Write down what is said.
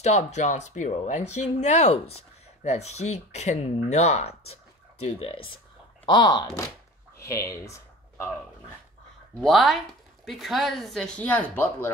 Stop John Spyro, and he knows that he cannot do this on his own. Why? Because he has Butler.